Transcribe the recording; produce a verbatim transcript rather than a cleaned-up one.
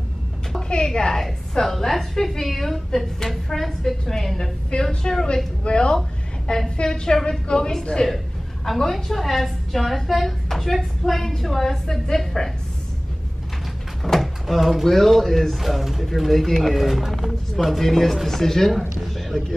Okay guys, so let's review the difference between the future with will and future with going to. I'm going to ask Jonathan to explain to us the difference. Uh, will is um, if you're making a spontaneous decision, like.